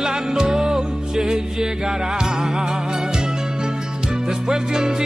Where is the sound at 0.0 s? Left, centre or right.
Right.